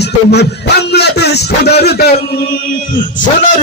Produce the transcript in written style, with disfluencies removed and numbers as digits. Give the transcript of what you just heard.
তোমার বাংলাদেশ খোদার দান, সোনার।